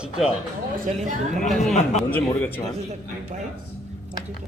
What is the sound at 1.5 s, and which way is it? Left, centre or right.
A man's voice, centre.